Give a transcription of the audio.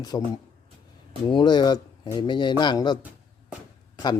สม หมูเลยว่าให้แม่ใหญ่นางแล้ว คั่น